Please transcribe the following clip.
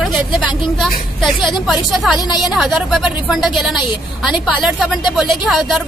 घेतले बँकिंगचा, त्याची अजून परीक्षा झाली नाही आणि 1000 रुपये पण रिफंड गेला नाहीये. आणि पार्लरचा पण ते बोलले की 1000.